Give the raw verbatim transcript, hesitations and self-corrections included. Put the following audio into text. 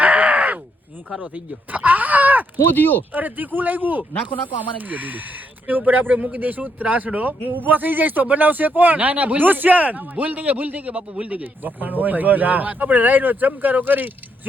હું ખારો થઈ ગયો. શું થયું? અરે, તીખું લાગ્યું. નાખો નાખો, આમાં નાખી દે બીડી. એ ઉપર આપણે મૂકી દઈશું ત્રાસડો. હું ઊભો થઈ જઈશ તો બનાવશે કોણ? ના ના, ભૂલ થઈ- દુષ્યંત. ભૂલ થઈ ગઈ, ભૂલ થઈ ગઈ બાપુ, ભૂલ થઈ ગઈ. બફાણું હોય તો જ હા. આપણે રાઈનો ચમકારો કરી.